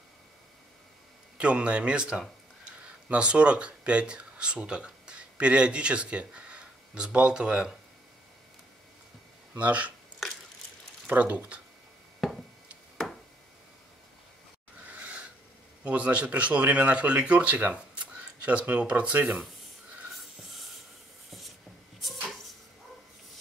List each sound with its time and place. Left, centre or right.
1.4 s speech: centre
9.6 s speech: right
11.1 s speech: right
14.9 s a sound: centre
15.8 s speech: centre
20.2 s a sound: centre